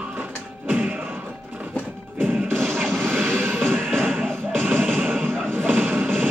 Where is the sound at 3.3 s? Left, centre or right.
Right.